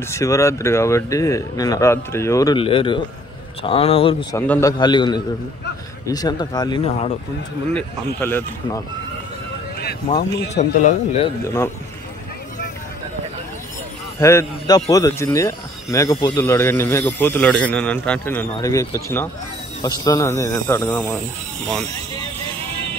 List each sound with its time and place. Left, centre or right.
0.1 s a man's voice: centre
10.5 s a man's voice: left
11.4 s a man's voice: centre
14.2 s a man's voice: centre